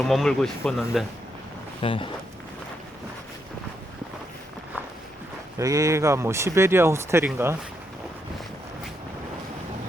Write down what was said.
머물고 싶었는데, 예. 여기가 뭐 시베리아 호스텔인가?